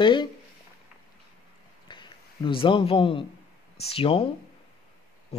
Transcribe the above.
Nous inventions.